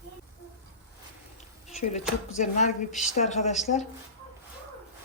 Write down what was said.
Şöyle çok güzel nar gibi pişti arkadaşlar.